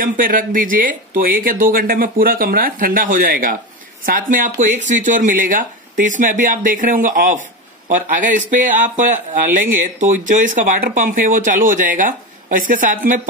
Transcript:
पे रख दीजिए तो 1 या 2 घंटे में पूरा कमरा ठंडा हो जाएगा। साथ में आपको एक स्विच और मिलेगा, तो इसमें अभी आप देख रहे होंगे ऑफ, और अगर इस पे आप लेंगे तो जो इसका वाटर पंप है वो चालू हो जाएगा। और इसके साथ में।